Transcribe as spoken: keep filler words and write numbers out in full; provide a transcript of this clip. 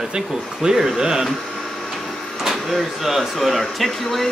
I think we'll clear then. There's, uh, so it articulates.